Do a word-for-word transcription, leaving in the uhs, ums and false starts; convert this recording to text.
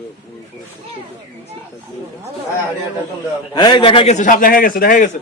এই দেখা গেছে, সাপ দেখা গেছে, দেখা গেছে।